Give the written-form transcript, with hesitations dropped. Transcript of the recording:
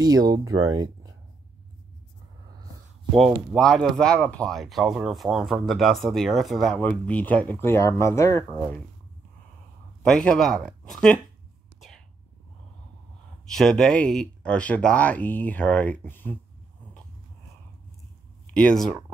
Field, right? Well, why does that apply? Because we were formed from the dust of the earth, and that would be technically our mother, right? Think about it. Shaddai, or Shaddai, right, is